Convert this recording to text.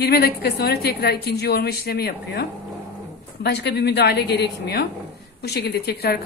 20 dakika sonra tekrar ikinci yoğurma işlemi yapıyor. Başka bir müdahale gerekmiyor. Bu şekilde tekrar.